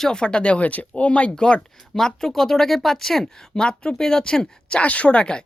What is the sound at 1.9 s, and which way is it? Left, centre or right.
Speech, centre.